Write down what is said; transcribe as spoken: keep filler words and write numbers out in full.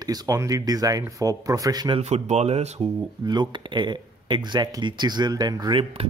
Is only designed for professional footballers who look eh, exactly chiseled and ripped.